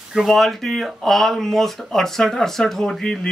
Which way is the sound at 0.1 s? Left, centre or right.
Centre.